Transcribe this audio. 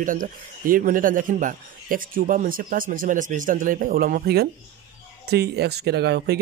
बे मोननै दानजायाखै होनबा एक्स किउबा मोनसे प्लास मोनसे माइनास बेसो दानजालायबाय। अब्ला मा फैगोन? 3x स्कुवेरा गाहायाव फैगोन।